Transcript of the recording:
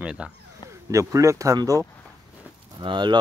이제 블랙탄도.